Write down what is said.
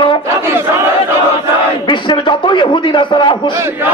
বিশ্বের যত ইহুদি নাসারা হুঁশিয়ার।